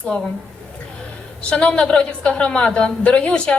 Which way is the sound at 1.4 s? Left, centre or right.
Left.